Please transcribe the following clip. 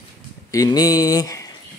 Ini.